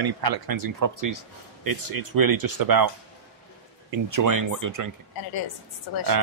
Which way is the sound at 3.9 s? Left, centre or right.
Right.